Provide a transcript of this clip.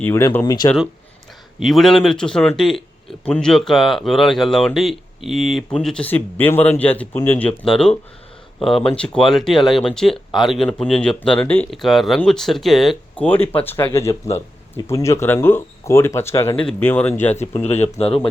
ఈ వీడియోని పంపించారు. ఈ వీడియోలో మీరు చూసినటువంటి పుంజు యొక్క వివరాలకు వెళ్దామండి. ఈ పుంజు వచ్చేసి భీమవరం జాతి పుంజు అని చెప్తున్నారు. మంచి క్వాలిటీ అలాగే మంచి ఆరోగ్యమైన పుంజు అని చెప్తున్నారండి. ఇక రంగు వచ్చేసరికి కోడి పచ్చకాకగా చెప్తున్నారు. ఈ పుంజు యొక్క రంగు కోడి పచ్చకాకండి. ఇది భీమవరం జాతి పుంజుగా చెప్తున్నారు.